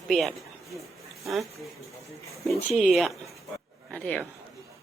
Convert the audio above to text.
เปียก ฮะ เหม็นฉี่อ่ะ อาเทล